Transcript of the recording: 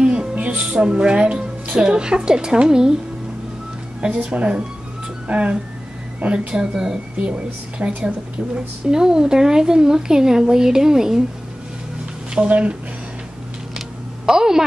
Use some red. You don't have to tell me. I just want to tell the viewers. Can I tell the viewers? No, they're not even looking at what you're doing. Well then. Oh my.